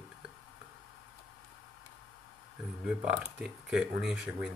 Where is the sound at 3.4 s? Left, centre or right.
Centre.